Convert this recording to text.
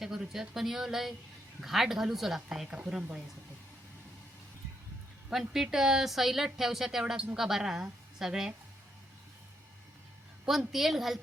करूच्यात, पण ह्यो लय घाट घालूचो लागता एका पुरणपोळीसाठी. पण पीठ सैलट ठेवशा तेवढा तुमका बरा सगळ्या. पण तेल घाल.